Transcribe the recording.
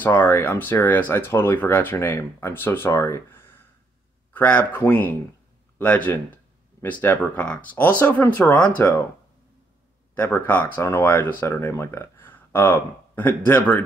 Sorry, I'm serious. I totally forgot your name. I'm so sorry. Crab Queen, legend, Miss Deborah Cox. Also from Toronto. Deborah Cox. I don't know why I just said her name like that. Deborah.